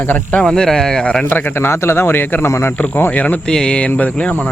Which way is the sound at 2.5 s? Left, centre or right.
Left.